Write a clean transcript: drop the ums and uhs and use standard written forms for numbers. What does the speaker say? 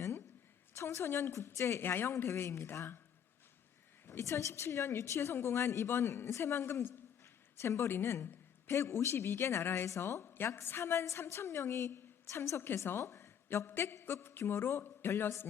청소년 국제 야영 대회입니다. 2017년 유치에 성공한 이번 새만금 잼버리는 152개 나라에서 약 4만 3천 명이 참석해서 역대급 규모로 열렸습니다.